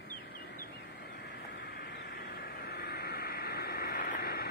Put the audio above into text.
(no speech)